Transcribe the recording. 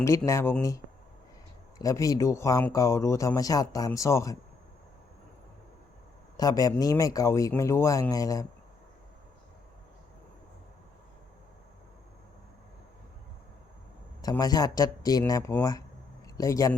ลิตรนะครับองค์นี้ แล้วพี่ดูความเก่าดูธรรมชาติตามซอกครับ ถ้าแบบนี้ไม่เก่าอีกไม่รู้ว่าไงแล้วครับ ธรรมชาติชัดเจนนะผมว่า แล้วยัน